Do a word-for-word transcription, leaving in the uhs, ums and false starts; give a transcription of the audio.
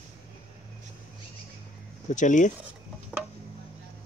तो चलिए।